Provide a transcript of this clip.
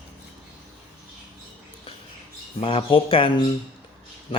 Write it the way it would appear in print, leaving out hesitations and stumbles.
มาพบกัน